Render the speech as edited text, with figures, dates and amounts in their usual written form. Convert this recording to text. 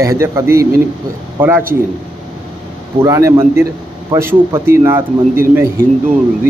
अहद कदीम यानी प्राचीन पुराने मंदिर पशुपतिनाथ मंदिर में हिंदू